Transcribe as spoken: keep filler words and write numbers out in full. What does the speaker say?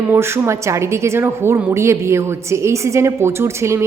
মরশুম আর চারিদিকে যেন হুড় মুড়িয়ে বিয়ে হচ্ছে। এই সিজনে প্রচুর ছেলে মেয়ে।